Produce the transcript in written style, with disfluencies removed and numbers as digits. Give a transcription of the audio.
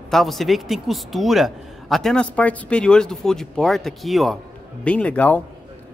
Tá? Você vê que tem costura até nas partes superiores do forro de porta aqui, ó. Bem legal.